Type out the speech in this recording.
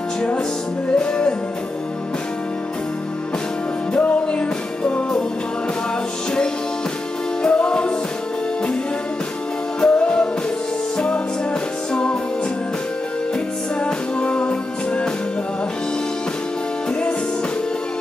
Just met. I've known you all my life. Shake those windows, songs and songs and hits and runs and this.